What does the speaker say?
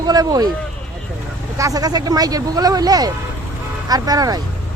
বগলে বই, কাছাকাছি একটা মাইকের বগলে বইলে আর প্যারা নাই।